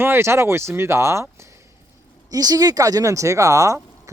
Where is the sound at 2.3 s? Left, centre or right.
Right.